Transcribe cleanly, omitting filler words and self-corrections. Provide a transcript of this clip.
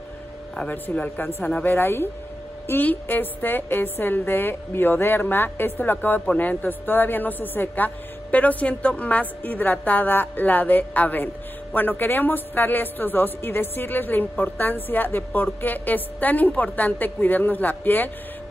A ver si lo alcanzan a ver ahí. Y este es el de Bioderma. Este lo acabo de poner, entonces todavía no se seca, pero siento más hidratada la de Avène. Bueno, quería mostrarles estos dos y decirles la importancia de por qué es tan importante cuidarnos la piel.